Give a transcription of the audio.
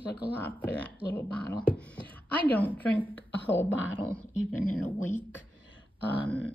Like a lot for that little bottle. I don't drink a whole bottle even in a week.